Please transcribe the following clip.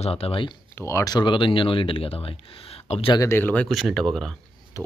आता है भाई। तो 800 रुपये का तो इंजन ऑयल ही डल गया था भाई। अब जाके देख लो भाई, कुछ नहीं टपक रहा। तो।